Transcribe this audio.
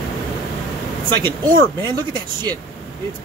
It's like an orb, man. Look at that shit. It's